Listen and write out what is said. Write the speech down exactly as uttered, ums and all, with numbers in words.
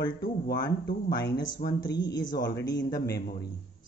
To one two minus one three is already in the memory.